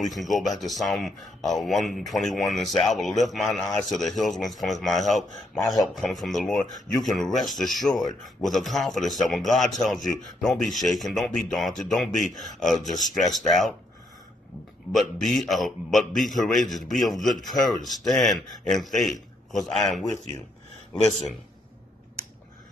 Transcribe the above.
We can go back to Psalm 121 and say, I will lift mine eyes to the hills whence cometh my help. My help comes from the Lord. You can rest assured with a confidence that when God tells you, don't be shaken, don't be daunted, don't be just stressed out, but be courageous, be of good courage, stand in faith, because I am with you. Listen.